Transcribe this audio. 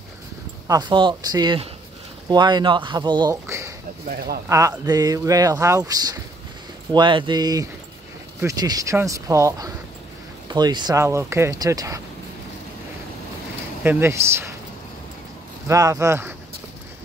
I thought to you, why not have a look at the Railhouse where the British Transport Police are located in this rather